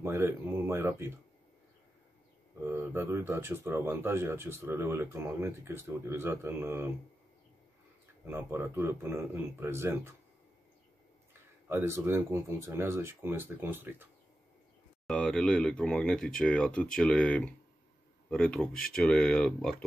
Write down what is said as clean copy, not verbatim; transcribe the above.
Mult mai rapid. Datorită acestor avantaje, acest releu electromagnetic este utilizat în aparatură până în prezent. Haideți să vedem cum funcționează și cum este construit. La relee electromagnetice, atât cele retro și cele actuale,